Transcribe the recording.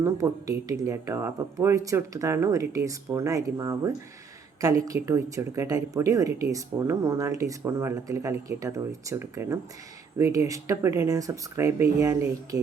പൊട്ടിയിട്ടില്ല കേട്ടോ. അപ്പോൾ ഇപ്പോൾ ഒഴിച്ചു കൊടുത്തതാണ് 1 ടീസ്പൂൺ അരിമാവ് കലക്കിയിട്ട് ഒഴിച്ചു കൊടുക്കുക കേട്ടോ. അരിപ്പൊടി 1 ടീസ്പൂണ് 3-4 ടീസ്പൂൺ വെള്ളത്തിൽ കലക്കിയിട്ട് അത് ഒഴിച്ചു കൊടുക്കണം. വീഡിയോ ഇഷ്ടപ്പെടുകയാണെങ്കിൽ സബ്സ്ക്രൈബ് ചെയ്യുക, ലൈക്ക് ചെയ്യുക.